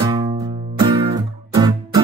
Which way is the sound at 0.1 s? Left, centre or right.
Centre.